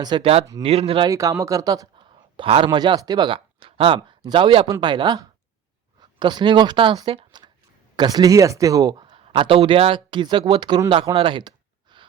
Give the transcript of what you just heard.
माणसं त्यात निरनिराळी कामं करतात. फार मजा असते बघा. हां, जाऊया आपण पाहायला. कसली गोष्ट असते? कसलीही असते हो. आता उद्या कीचकवध करून दाखवणार आहेत.